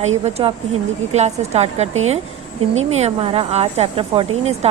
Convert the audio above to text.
आइए बच्चों, आपकी हिंदी की क्लास स्टार्ट करते हैं। हिंदी में हमारा आज चैप्टर 14 स्टार्ट।